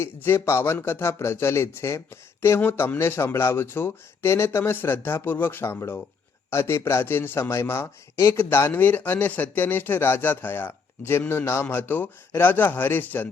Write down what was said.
જે પાવન કથા પ્રચલિત છે તે હું તમને સંભળાવું છું, તેને તમે શ્રદ્ધાપૂર્વક સાંભળો. અતિ પ્રાચીન સમયમાં એક દાનવીર અને સત્યનિષ્ઠ રાજા થયા, જેમનું નામ હતું રાજા હરિશ્ચંદ્ર.